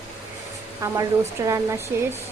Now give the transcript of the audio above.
আমার রোস্ট রান্না শেষ।